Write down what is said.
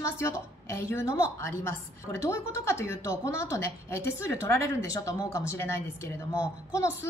ますよというのもあります。これどういうことかというと、この後ね、手数料取られるんでしょと思うかもしれないんですけれども、この数